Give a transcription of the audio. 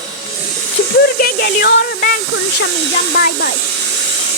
Süpürge geliyor. Ben konuşamayacağım. Bay bay.